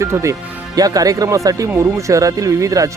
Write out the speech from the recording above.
होते. या कार्यक्रमासाठी मुरुम शहरातील विविध राजकीय